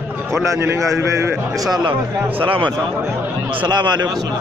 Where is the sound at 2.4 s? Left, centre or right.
Right.